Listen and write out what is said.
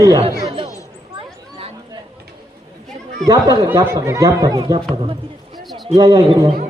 या. गॅप टाका, गॅप टाका, गॅप टाका, गॅप टाका. या या, इकडे या.